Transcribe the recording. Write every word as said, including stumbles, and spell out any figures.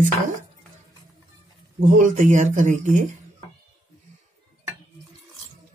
इसका घोल तैयार करेंगे।